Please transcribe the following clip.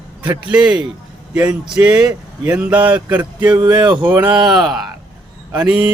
थटले त्यांचे यंदा कर्तव्य होणार आणि.